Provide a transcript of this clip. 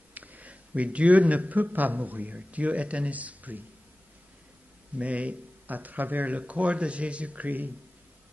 Oui, Dieu ne peut pas mourir. Dieu est un esprit. Mais à travers le corps de Jésus-Christ,